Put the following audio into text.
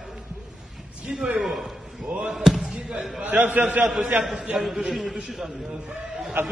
Скидывай его. Вот, скидывай. Всё, всё, всё, отпусти, отпусти. Не души, не души даже.